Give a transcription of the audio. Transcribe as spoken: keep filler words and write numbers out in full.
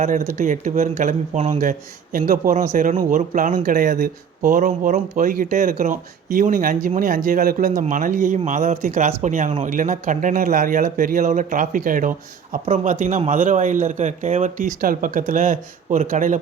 எடுத்துகிட்டு எட்டு பேரும் கிளம்பி போனோங்க. எங்கே போகிறோம் செய்கிறோன்னு ஒரு பிளானும் கிடையாது. போகிறோம் போகிறோம் போய்கிட்டே இருக்கிறோம். ஈவினிங் அஞ்சு மணி அஞ்சே காலுக்குள்ளே இந்த மணலியையும் மாதவரத்தையும் கிராஸ் பண்ணி ஆகணும். இல்லைன்னா கண்டெய்னர் லாரியால் பெரிய அளவில் டிராஃபிக் ஆகிடும். அப்புறம் பார்த்தீங்கன்னா மதுரை வாயிலில் இருக்கிற கிளேவர் டீ ஸ்டால் பக்கத்தில் ஒரு கடையில்.